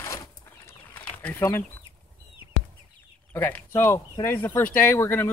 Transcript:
Are you filming? Okay, so today's the first day we're gonna